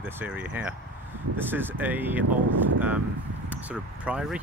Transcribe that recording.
This area here. This is a old sort of priory.